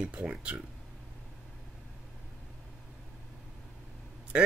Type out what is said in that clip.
Point to.